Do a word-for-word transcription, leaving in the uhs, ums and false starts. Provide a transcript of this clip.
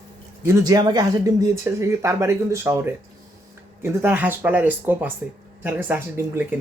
কিন্তু যে আমাকে হাঁসের ডিম দিয়েছে সে তার বাড়ি কিন্তু শহরে, কিন্তু তার হাঁস পালার স্কোপ আছে, যার কাছে হাঁসের ডিমগুলো কিনে।